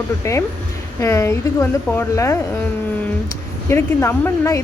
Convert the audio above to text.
போட்டுட்டேன். இதுக்கு வந்து போடலை. எனக்கு இந்த அம்மன்னா.